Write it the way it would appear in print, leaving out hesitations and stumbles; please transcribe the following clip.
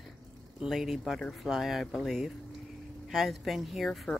Lady Butterfly, I believe, has been here for